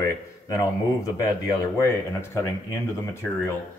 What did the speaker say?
Then I'll move the bed the other way and it's cutting into the material.